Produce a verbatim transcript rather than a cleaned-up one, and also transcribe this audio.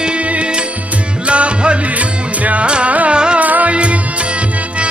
लाभली पुण्याई.